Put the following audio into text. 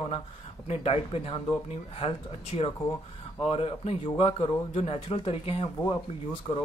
होना, अपनी डाइट पे ध्यान दो, अपनी हेल्थ अच्छी रखो और अपने योगा करो, जो नेचुरल तरीके हैं वो आप यूज़ करो।